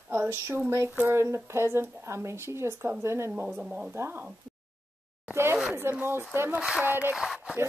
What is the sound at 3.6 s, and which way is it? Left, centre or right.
Speech, centre.